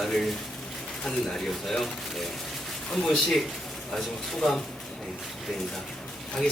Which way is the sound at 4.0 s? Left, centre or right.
Centre.